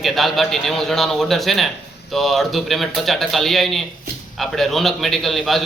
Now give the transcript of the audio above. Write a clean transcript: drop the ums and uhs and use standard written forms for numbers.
કે દાલ બાટી 90 જણાનો ઓર્ડર છે ને, તો અડધું પેમેન્ટ 50% લઈ આવીને આપણે રોનક મેડિકલની બાજુ.